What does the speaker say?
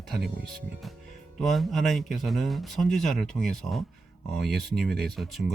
나타내고 있습니다. 또한 하나님께서는 선지자를 통해서 예수님에 대해서 증거.